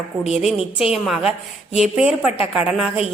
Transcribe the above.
கூடியது. நிச்சயமாக எப்பேற்பட்ட கடனாக